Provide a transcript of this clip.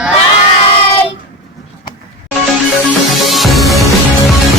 Bye.